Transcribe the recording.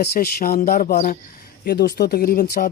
ऐसे शानदार पर हैं ये दोस्तों, तकरीबन 7।